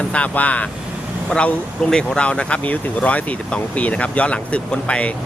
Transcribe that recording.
ทราบว่า เราโรงเรียนของเรานะครับมีอายุถึง 142 ปีนะครับย้อนหลังสืบค้นไป